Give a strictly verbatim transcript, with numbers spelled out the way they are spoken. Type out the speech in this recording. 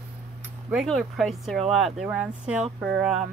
Regular price, they're a lot. They were on sale for um,